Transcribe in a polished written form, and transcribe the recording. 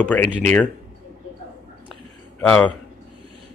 Engineer.